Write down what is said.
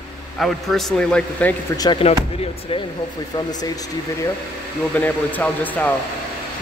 I would personally like to thank you for checking out the video today, and hopefully from this HD video, you will have been able to tell just how